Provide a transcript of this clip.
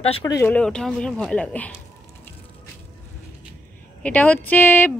হঠাৎ করে জ্বলে ওঠে, আমার ভীষণ ভয় লাগে। এটা হচ্ছে।